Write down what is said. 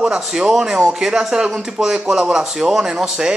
Colaboraciones o quiere hacer algún tipo de colaboraciones, no sé.